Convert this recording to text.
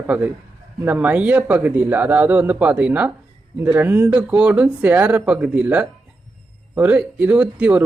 பகுதி, இந்த மைய பகுதியில், அதாவது வந்து பார்த்தீங்கன்னா இந்த ரெண்டு கோடும் சேர்ற பகுதியில் ஒரு 21.